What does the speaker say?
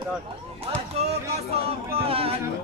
1-0-4.